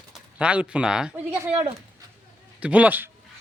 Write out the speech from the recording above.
রাগ উঠবো না। ওইদিকে গেছে। তুই বলাস।